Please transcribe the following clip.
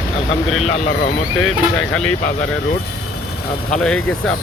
আলহামদুলিল্লাহ, আল্লাহর রহমতে বিষয়খালী বাজারের রোড ভালো হয়ে গেছে।